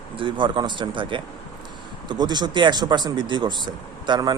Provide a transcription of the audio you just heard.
যদি ভর কনস্ট্যান্ট থাকে। তো গতিশক্তি 100% বৃদ্ধি করছে, তার মানে।